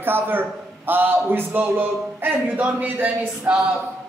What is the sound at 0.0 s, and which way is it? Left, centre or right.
A man's voice, right.